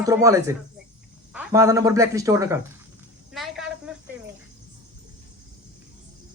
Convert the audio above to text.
तुला बोलायचंय. माझा नंबर ब्लॅकलिस्टवर काढ. नाही काढत नसते मी.